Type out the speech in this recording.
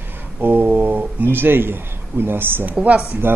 О музей у нас. У вас? Да.